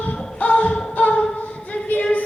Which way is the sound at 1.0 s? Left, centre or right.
Left.